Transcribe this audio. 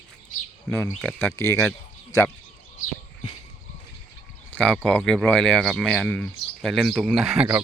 นู่นก็ตะกี้ก็จับ ข้าวของเรียบร้อยแล้วครับไม่อันไปเล่นตุงนาเขา